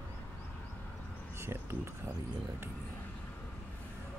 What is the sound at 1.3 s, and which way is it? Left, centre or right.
Speech, right.